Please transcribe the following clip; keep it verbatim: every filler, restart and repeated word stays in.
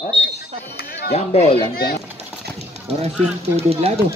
Jump ball. Ang Orasyon to Doblado.